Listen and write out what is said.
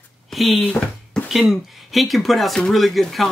He can put out some really good